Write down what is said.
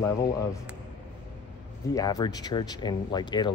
Level of the average church in like Italy.